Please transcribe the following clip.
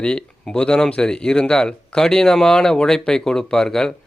புதனும் சரி இருந்தால் கடினமான உழைப்பை கொடுப்பார்கள்.